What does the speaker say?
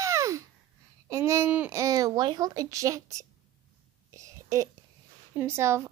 And then White Hulk eject it himself.